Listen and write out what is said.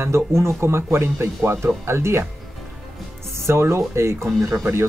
1,44 al día. Solo con mis referidos.